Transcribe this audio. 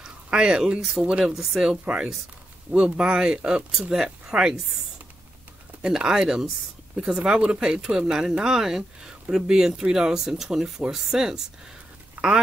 I at least, for whatever the sale price, will buy up to that price in items, because if I would have paid $12.99, would it be in $3.24. I